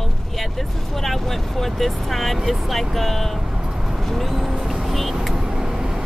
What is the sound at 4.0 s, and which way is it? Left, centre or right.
Speech, centre.